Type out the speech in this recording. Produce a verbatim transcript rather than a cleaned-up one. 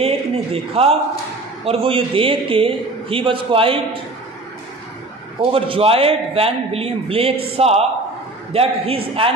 ने देखा और वो ये देख के he was quite overjoyed when William Blake saw that his.